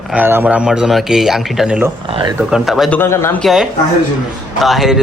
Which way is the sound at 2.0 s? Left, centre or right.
Centre.